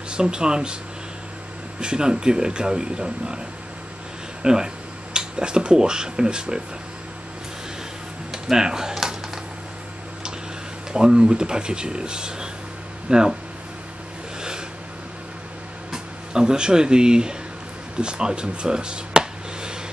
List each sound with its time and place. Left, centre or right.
0.1 s speech: right
1.8 s speech: right
4.4 s speech: centre
8.3 s computer keyboard: centre
10.9 s speech: centre
15.9 s speech: centre
18.0 s chop: right